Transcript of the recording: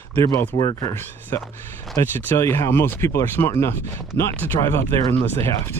They're both workers, so that should tell you how most people are smart enough not to drive up there unless they have to.